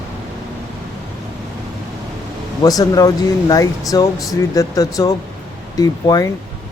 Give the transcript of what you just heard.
Vasantraoji Naik Chowk, Shri Datta Chowk, T point.